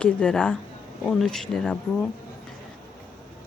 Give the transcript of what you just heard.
Lira, 13 lira bu.